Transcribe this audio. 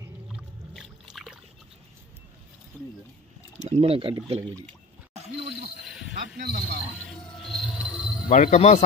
நண்பனை காட்டு தளபதி. வழக்கமாக.